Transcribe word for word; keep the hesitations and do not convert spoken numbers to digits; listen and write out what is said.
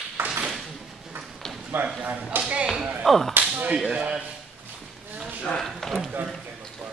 Come on, Johnny. Okay. Oh, dear.